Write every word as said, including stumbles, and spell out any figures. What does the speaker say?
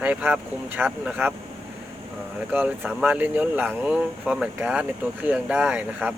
ให้ภาพคมชัดนะครับ อ่าแล้วก็สามารถเล่นย้อนหลัง format card ในตัวเครื่องได้นะครับ